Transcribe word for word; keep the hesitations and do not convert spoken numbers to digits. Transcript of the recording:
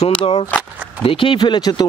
সুন্দর, দেখেই ফেলেছো।